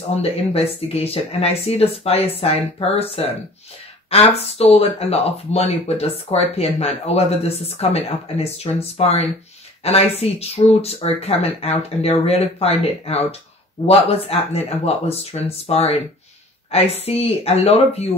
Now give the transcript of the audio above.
On the investigation, and I see this fire sign person have stolen a lot of money with the Scorpion man. However, this is coming up and it's transpiring. And I see truths are coming out and they're really finding out what was happening and what was transpiring. I see a lot of you.